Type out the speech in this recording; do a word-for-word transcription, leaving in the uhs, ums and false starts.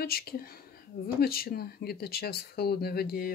Вымочено где-то час в холодной воде.